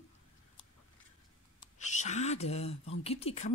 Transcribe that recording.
Schade. Warum gibt die Kamera